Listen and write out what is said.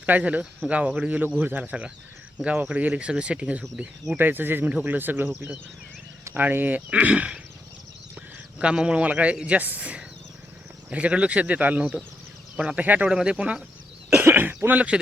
काय झालं, गावाकडे गेलो, घोळ झाला सगळा. गावाकडे गेले की सगळं सेटिंगच हुकली, उठायचं जजमेंट हुकलं, सगळं हुकलं. आणि कामामुळं मला काय जास्त ह्याच्याकडे लक्ष देता आलं नव्हतं. पण आता ह्या आठवड्यामध्ये पुन्हा पुन्हा लक्ष.